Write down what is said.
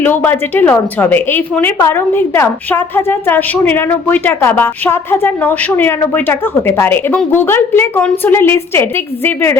লো বাজেটে লঞ্চ হবে। এই ফোনের প্রারম্ভিক দাম 7,499 টাকা বা 7,999 টাকা হতে পারে এবং গুগল প্লে কনসোলে লিস্টেড 6 GB.